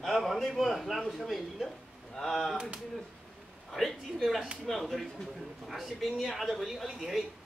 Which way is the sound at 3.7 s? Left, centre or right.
Centre.